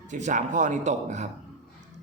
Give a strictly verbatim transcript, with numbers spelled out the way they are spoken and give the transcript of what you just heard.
สิบสาม ข้อนี้ตกนะครับ